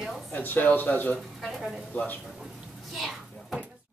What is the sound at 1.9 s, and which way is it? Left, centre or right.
Speech, left.